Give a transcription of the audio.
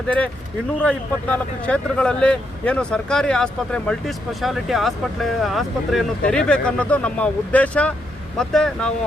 ಇದ್ದೀರಿ. 224 ಕ್ಷೇತ್ರಗಳಲ್ಲಿ ಏನು ಸರ್ಕಾರಿ ಆಸ್ಪತ್ರೆ, ಮಲ್ಟಿ ಸ್ಪೆಷಾಲಿಟಿ ಆಸ್ಪತ್ರೆಯನ್ನು ತೆರಿಬೇಕನ್ನೋದು ನಮ್ಮ ಉದ್ದೇಶ. ಮತ್ತು ನಾವು.